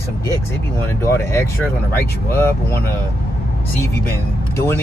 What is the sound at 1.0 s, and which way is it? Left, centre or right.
Speech, centre.